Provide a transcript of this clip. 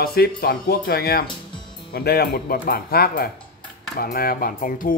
Ship toàn quốc cho anh em. Còn đây là một bản khác này. Bản này là bản phòng thu.